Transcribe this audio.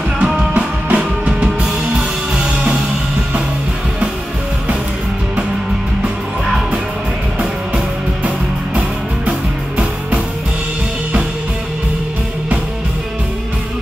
(no speech)